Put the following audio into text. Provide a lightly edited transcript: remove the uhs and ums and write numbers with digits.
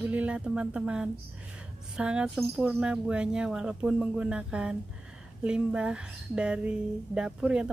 Alhamdulillah teman-teman, sangat sempurna buahnya walaupun menggunakan limbah dari dapur ya.